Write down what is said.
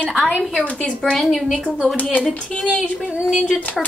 And I'm here with these brand new Nickelodeon Teenage Mutant Ninja Turtle.